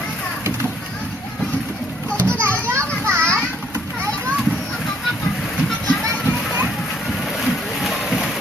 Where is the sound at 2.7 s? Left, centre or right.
Right.